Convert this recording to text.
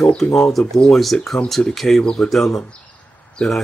Helping all the boys that come to the Cave of Adullam that I